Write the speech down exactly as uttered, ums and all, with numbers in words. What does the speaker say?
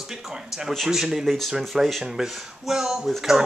Bitcoins. And course, Which usually leads to inflation with with well, no,